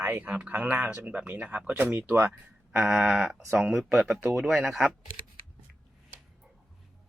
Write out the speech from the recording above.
ครับข้างหน้าก็จะเป็นแบบนี้นะครับ ก็จะมีตัว สองมือเปิดประตูด้วยนะครับ